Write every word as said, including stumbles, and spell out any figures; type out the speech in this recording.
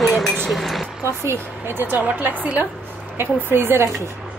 নিয়ে বসি। কফি এই যে জমাট লাগছিল, এখন ফ্রিজে রাখি।